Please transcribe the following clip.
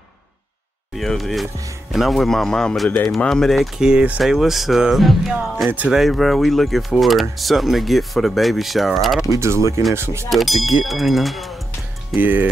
Videos is, and I'm with my mama today. Mama, that kid, say what's up. What's up, y'all? And today, bro, we looking for something to get for the baby shower. We just looking at some stuff to get right now. Yeah.